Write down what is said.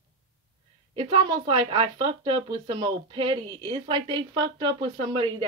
It's almost like I fucked up with some old petty. It's like they fucked up with somebody.